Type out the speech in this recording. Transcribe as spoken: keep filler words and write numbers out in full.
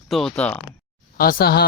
होता. असा हा.